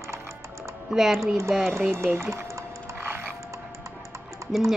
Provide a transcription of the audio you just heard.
Very, very big.